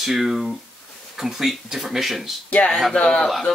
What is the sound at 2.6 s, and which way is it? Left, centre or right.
Speech, left.